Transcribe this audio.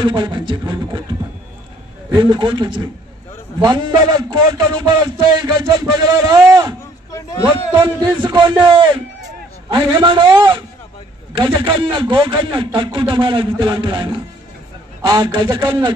రూపాయలు పంచారు. 2 కోట్ల రూపాయలు, 2 కోట్లు వచ్చినాయి. వందల కోట్ల రూపాయలు వస్తాయి గజ్వేల్ ప్రజలారా, మొత్తం తీసుకోండి. ఆయన ఏమాడు? గజకన్న గోకన్న తక్కువ విద్యలు అంటాడు ఆయన. ఆ గజకన్న.